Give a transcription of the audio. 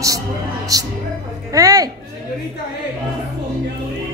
¡Ey! Señorita, hey.